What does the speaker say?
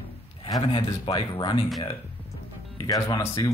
I haven't had this bike running yet. You guys want to see